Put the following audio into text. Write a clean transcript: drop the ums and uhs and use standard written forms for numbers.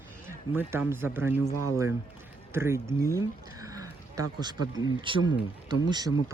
Ми там забронювали 3 дні. Також чому? Тому що ми